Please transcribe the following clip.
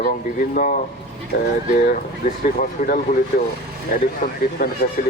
এবং বিভিন্ন যে ডিস্ট্রিক্ট হসপিটালগুলিতেও addiction treatment facility.